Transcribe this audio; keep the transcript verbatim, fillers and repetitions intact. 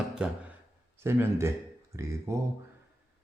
납자, 세면대, 그리고.